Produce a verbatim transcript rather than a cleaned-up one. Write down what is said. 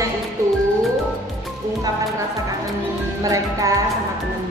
Itu ungkapan rasa kangen mereka sama teman.